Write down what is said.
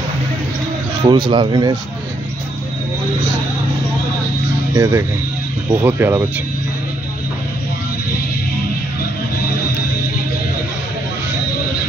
Full सलामी में। ये देखें, बहुत प्यारा बच्चा।